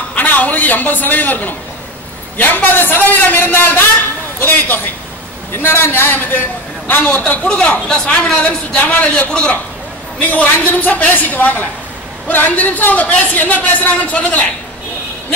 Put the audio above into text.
ஆனா அவங்களுக்கு 80% இருக்கணும். 80% இருந்தால்தான் உதவித்தொகை. என்னடா நியாயம் இது? நாங்க ஒருத்தர் கொடுக்குறோம், இல்ல சாமிநாதன் ஜமால் அலியை கொடுக்குறோம். நீங்க ஒரு 5 நிமிஷம் பேசிட்டு வாங்கல, ஒரு 5 நிமிஷம் அவங்க பேசி என்ன பேசுறாங்கன்னு சொல்லுங்களேன்.